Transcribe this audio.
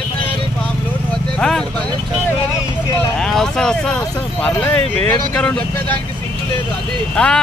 వస్తా వస్తా వస్తా, పర్లే, బేబికర్. చెప్పేదానికి సింకు లేదు అది.